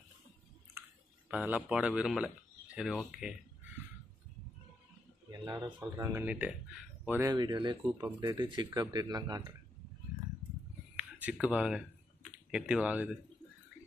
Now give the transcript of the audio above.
இப்போ அதெல்லாம் போட விரும்பலை. சரி ஓகே, எல்லோரும் சொல்கிறாங்கன்னுட்டு ஒரே வீடியோலேயே கூப் அப்டேட்டு சிக்கு அப்டேட்லாம் காட்டுறேன். சிக்கு பாருங்கள் எட்டி வாகுது.